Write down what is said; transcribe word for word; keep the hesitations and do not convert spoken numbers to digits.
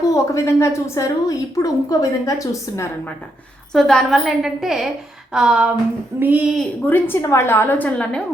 ఒక విధంగా చూశారు, ఇప్పుడు ఇంకో విధంగా చూస్తున్నారనమాట. సో దానివల్ల ఏంటంటే మీ గురించిన వాళ్ళ ఆలోచనలనే.